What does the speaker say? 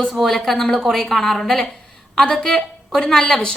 പോലൊക്കെ നമ്മൾ കുറേ കാണാറുണ്ട് അല്ലേ? അതൊക്കെ ഒരു നല്ല വശം.